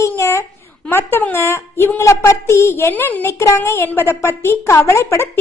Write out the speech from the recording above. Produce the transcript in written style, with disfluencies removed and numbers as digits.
மத்தவங்க இவங்கள பத்தி என்ன நினைக்கிறாங்க என்பதை பத்தி கவலைப்பட.